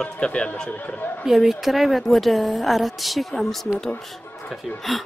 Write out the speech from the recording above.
ትከፍያለሽ የቤት ኪራይ? የቤት ኪራይ ወደ 4500 ብር። ትከፍይው?